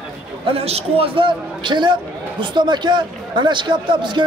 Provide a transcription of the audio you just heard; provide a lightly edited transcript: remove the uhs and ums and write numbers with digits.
Mana ishqibozlar kelib, Rustam aka mana shu gapda bizga.